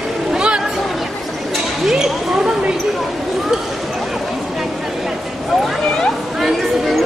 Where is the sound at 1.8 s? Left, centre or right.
Centre.